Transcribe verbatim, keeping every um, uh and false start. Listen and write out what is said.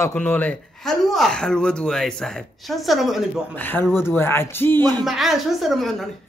Ku noole. Xalwo ah. Xalwad waaye, saaxiib. Shan sano ma cunin ba wax macaan. Xalwad waa cajiib. Wax macaan shan sano ma cunin.